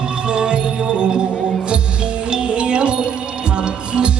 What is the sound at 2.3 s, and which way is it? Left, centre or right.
Music, right.